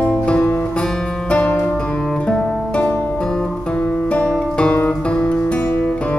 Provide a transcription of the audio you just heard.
(no speech)